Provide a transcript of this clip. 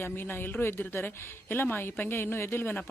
ಮೀನಾ ಎಲ್ಲರೂ ಎದ್ದಿರ್ತಾರೆ. ಎಲ್ಲಮ್ಮ, ಈ ಪಂಗೆ ಇನ್ನೂ ಎದ್ದಿಲ್ವೇನಪ್ಪ?